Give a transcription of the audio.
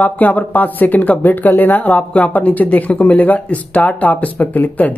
आपको यहाँ पर 5 सेकंड का वेट कर लेना है और आपको यहाँ पर नीचे देखने को मिलेगा स्टार्ट, आप इस पर क्लिक कर।